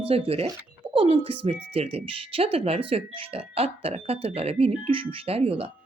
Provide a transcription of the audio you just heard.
Göre bu onun kısmetidir demiş. Çadırları sökmüşler. Atlara, katırlara binip düşmüşler yola.